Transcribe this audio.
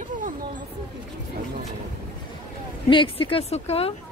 Meksika sokağı.